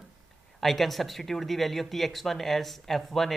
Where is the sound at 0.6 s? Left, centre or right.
Centre.